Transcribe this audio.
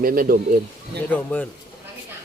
แม่โดมเอิ้น แม่โดมเอิ้น